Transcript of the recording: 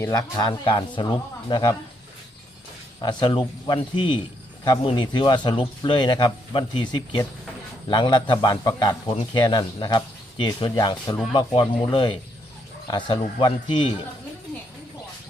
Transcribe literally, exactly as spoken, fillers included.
หลักฐานการสรุปนะครับ อ่าสรุปวันที่ครับมื้อนี้ถือว่าสรุปเลยนะครับ วันที่สิบเจ็ดหลังรัฐบาลประกาศผลแค่นั้นนะครับ เจสวนยางสรุปมาก่อนหมู่เลย อ่าสรุปวันที่